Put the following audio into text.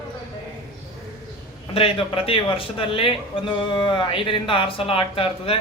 ಅಂದರೆ ಇದು ಪ್ರತಿ ವರ್ಷದಲ್ಲಿ ಒಂದು 5ರಿಂದ 6 ಸಲ ಆಗ್ತಾ ಇರ್ತದೆ.